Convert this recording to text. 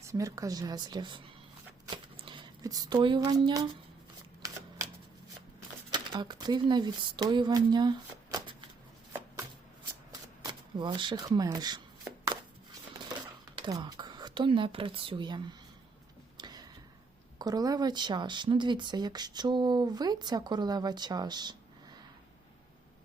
Семірка жезлів. Відстоювання. Активне відстоювання ваших меж. Так, хто не працює? Королева чаш. Ну, дивіться, якщо ви ця королева чаш,